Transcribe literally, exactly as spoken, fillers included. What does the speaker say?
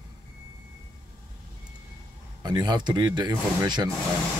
And you have to read the information.